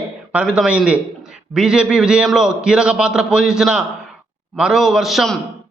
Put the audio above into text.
పరిమితమైంది. బీజేపీ విజయంలో కీలక పాత్ర పోషించిన మరో వర్షం.